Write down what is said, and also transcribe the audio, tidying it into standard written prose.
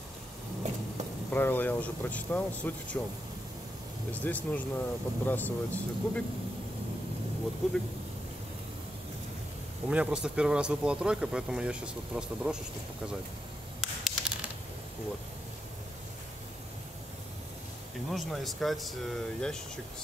Правила я уже прочитал. Суть в чем? Здесь нужно подбрасывать кубик. Вот кубик. У меня просто в первый раз выпала тройка, поэтому я сейчас вот просто брошу, чтобы показать. Вот. И нужно искать ящичек.